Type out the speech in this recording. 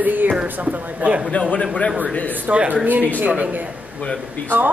The year or something like that. Well, no, whatever it is. Start Whether it's be communicating it. Whatever it be. Oh,